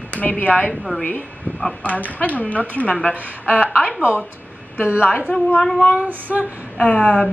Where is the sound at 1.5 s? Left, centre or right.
Left.